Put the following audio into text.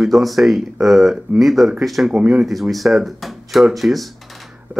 We don't say neither Christian communities, we said churches.